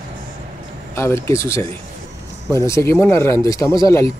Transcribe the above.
A ver qué sucede. Bueno, seguimos narrando. Estamos a la